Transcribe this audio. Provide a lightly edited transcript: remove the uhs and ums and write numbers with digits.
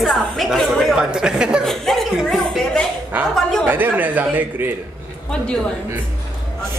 Make it real. Make it real, baby. By the way, mnaweza make real. What do you want?